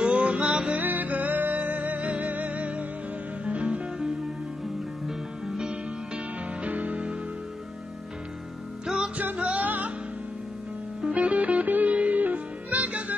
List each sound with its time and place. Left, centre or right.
0.0 s music: right
0.7 s music: right
5.0 s music: centre
8.8 s music: centre
9.1 s music: right
11.0 s music: centre
11.2 s music: right